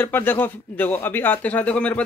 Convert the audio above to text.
मेरे पास देखो देखो अभी आते साथ देखो मेरे पास।